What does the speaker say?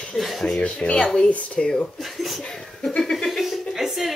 How you're feeling. Should be at least 2. I said.